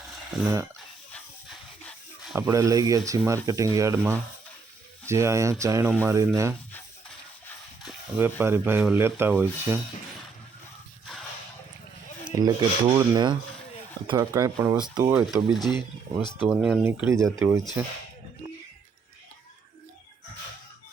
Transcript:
અને આપણે લઈ ગયા છીએ માર્કેટિંગ યાર્ડમાં, જે અહીંયા ચાયણો મારીને વેપારી ભાઈઓ લેતા હોય છે. એટલે કે ધૂળને અથવા કાંઈ પણ વસ્તુ હોય તો બીજી વસ્તુઓને નીકળી જતી હોય છે.